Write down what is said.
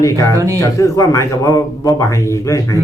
นี่ก็ ตัวนี้ ก็คือความหมายก็บ่ให้อีกเลยให้